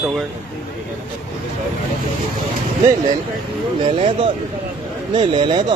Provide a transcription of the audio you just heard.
हो गए। नहीं ले लें तो, नहीं ले लें तो।